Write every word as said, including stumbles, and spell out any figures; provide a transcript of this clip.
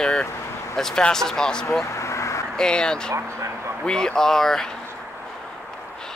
There as fast as possible, and we are.